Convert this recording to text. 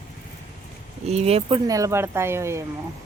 ఇవి ఎప్పుడు నిలబడతాయో ఏమో.